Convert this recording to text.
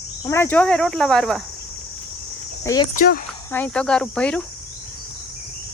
હમણાં જો હે રોટલા વારવા. એક જો અહીં તગારું ભર્યું.